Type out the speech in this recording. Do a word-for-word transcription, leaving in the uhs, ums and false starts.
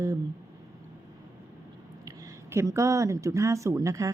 ม เข็มก็ หนึ่งจุดห้าศูนย์ นะคะ